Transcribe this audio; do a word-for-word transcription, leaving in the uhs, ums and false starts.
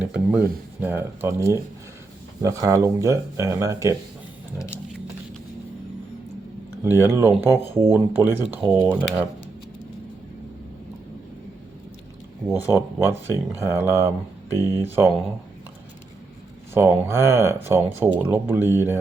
เป็นหมื่นนะฮะตอนนี้ ราคาลงเยอะนะน่าเก็บนะ เหรียญหลวงพ่อคูณปุริสุทโธนะครับ บัวสดวัดสิงหารามปีสอง สองห้าสองศูนย์ลพบุรีนะ